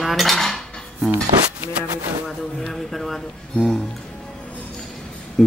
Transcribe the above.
रहे हैं, मेरा भी करवा दो, मेरा भी करवा दो।